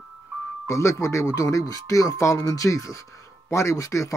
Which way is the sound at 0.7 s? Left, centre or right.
Left.